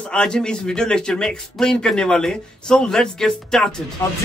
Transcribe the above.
आज हम इस वीडियो लेक्चर में एक्सप्लेन करने वाले हैं। So let's get started. अब।